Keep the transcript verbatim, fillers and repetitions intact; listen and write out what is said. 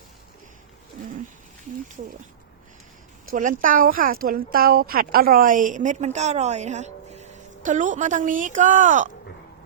อืมถั่ว ถั่วลันเตาค่ะ ถั่วลันเตาผัดอร่อย เม็ดมันก็อร่อยนะคะ ทะลุมาทางนี้ก็